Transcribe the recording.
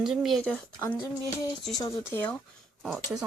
안 준비해 주셔도 돼요. 죄송.